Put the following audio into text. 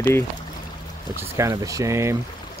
Which is kind of a shame.